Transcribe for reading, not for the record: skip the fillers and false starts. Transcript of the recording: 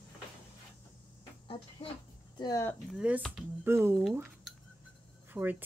I picked up this boo for a